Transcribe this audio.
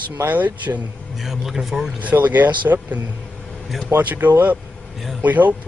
Some mileage and Yeah, I'm looking forward to that. Fill the gas up and watch it go up. Yeah. We hope.